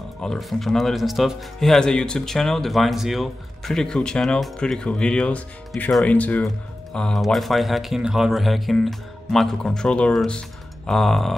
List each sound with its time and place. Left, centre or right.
0.2 s speech: centre